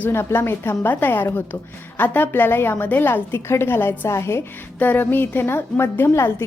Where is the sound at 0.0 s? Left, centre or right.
Left.